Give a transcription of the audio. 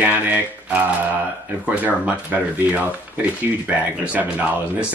Organic, and of course they're a much better deal. Get a huge bag for $7, and this